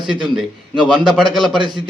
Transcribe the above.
పరిస్థితి ఉంది. ఇంకా 100 పడకల పరిస్థితి.